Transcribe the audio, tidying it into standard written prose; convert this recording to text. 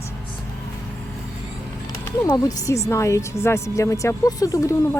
Ну, мабуть, всі знають засіб для миття посуду Грюнвальд.